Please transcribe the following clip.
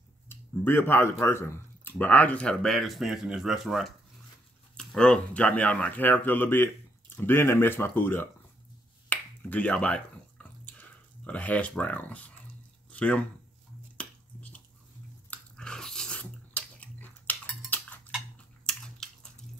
Be a positive person. But I just had a bad experience in this restaurant. Oh, got me out of my character a little bit. Then they messed my food up. Good y'all bite. For the hash browns. See them?